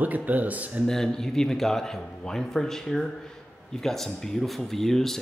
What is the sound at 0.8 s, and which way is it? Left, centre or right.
Speech, centre.